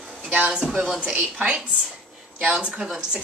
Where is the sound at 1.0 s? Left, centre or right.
Right.